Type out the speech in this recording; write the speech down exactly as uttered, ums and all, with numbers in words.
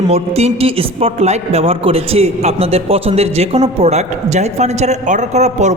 মোট তিনটি spot light ব্যবহার করেছি। আপনাদের পছন্দের যে কোনো প্রোডাক্ট জাহিদ ফার্নিচারে অর্ডার করার পর।